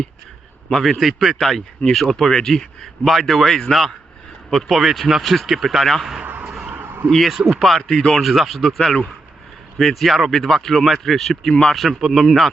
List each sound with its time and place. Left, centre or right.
0.7 s speech: centre
5.8 s speech: centre
6.4 s a sound: centre
6.8 s a sound: right
7.3 s speech: centre
7.6 s speech: centre
8.2 s speech: centre